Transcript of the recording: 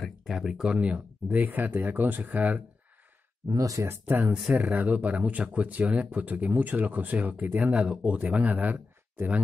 Capricornio, déjate aconsejar, no seas tan cerrado para muchas cuestiones, puesto que muchos de los consejos que te han dado o te van a dar, te van